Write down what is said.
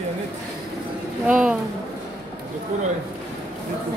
آه. الكورة.